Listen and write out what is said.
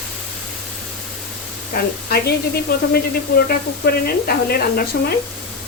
কারণ আগেই যদি প্রথমে যদি পুরোটা কুক করে নেন তাহলে রান্নার সময়